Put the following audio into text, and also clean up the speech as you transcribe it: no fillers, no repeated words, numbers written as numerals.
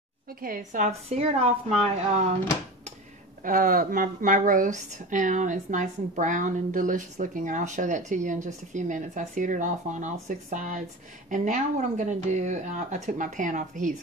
Okay, so I've seared off my roast, and it's nice and brown and delicious looking, and I'll show that to you in just a few minutes. I seared it off on all six sides, and now what I'm going to do, I took my pan off the heat.